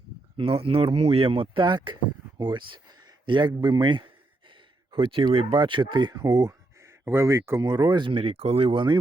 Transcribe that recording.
Нормуємо так, ось, як би ми хотіли бачити у великому розмірі, коли вони.